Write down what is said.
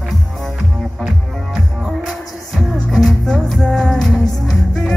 Oh, just look at those eyes.